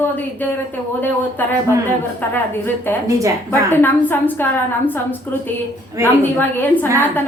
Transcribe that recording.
ಅದು ಇದ್ದೇ ಇರುತ್ತೆ, ಓದೇ ಓದ್ತಾರೆ, ಬಂದೇ ಬರ್ತಾರೆ, ಅದು ಇರುತ್ತೆ. ಬಟ್ ನಮ್ ಸಂಸ್ಕಾರ, ನಮ್ ಸಂಸ್ಕೃತಿ, ನಮ್ದು ಇವಾಗ ಏನ್ ಸನಾತನ.